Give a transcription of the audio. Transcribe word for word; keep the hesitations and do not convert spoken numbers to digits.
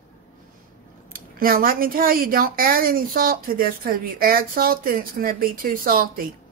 Now let me tell you, don't add any salt to this, because if you add salt, then it's gonna be too salty.